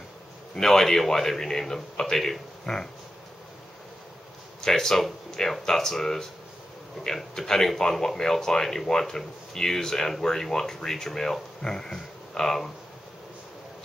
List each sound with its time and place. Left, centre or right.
0.6 s speech: centre
2.6 s a sound: centre
4.6 s speech: centre